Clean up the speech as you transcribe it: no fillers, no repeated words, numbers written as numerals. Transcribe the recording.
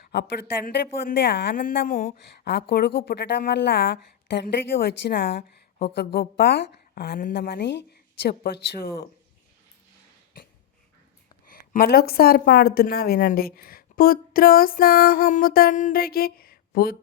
అప్పుడు తండ్రి పొందే ఆనందము ఆ కొడుకు పుట్టడం వల్ల తండ్రికి వచ్చిన ఒక గొప్ప ఆనందమని చెప్పొచ్చు. మళ్ళొకసారి పాడుతున్నా వినండి. పుత్రోత్సాహము తండ్రికి.